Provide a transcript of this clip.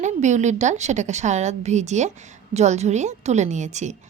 বিউলির ডাল, সেটাকে সারা রাত ভিজিয়ে জল ঝরিয়ে তুলে নিয়েছি।